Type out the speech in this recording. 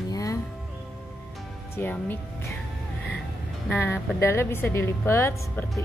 Ciamik. Nah, pedalnya bisa dilipat seperti